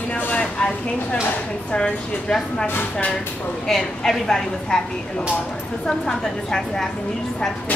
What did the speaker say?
You know what? I came to her with a concern. She addressed my concern, and everybody was happy in the long run. So sometimes that just has to happen. You just have to take